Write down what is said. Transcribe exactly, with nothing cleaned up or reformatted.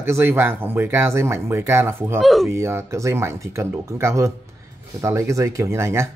Cái dây vàng khoảng mười k, dây mảnh mười k là phù hợp, vì cái dây mảnh thì cần độ cứng cao hơn. Chúng ta lấy cái dây kiểu như này nhá.